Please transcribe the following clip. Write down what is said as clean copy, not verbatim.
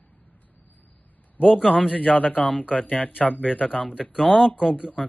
वो क्यों हमसे ज़्यादा काम करते हैं, अच्छा बेहतर काम करते हैं? क्यों? क्योंकि।